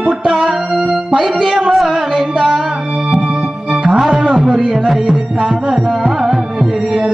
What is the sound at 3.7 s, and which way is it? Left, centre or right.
Music, centre.